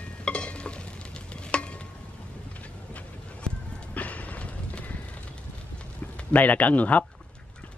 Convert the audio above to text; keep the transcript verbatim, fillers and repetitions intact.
Đây là cá ngừ hấp.